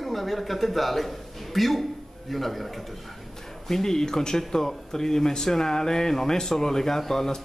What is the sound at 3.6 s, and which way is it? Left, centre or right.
A man's voice, centre.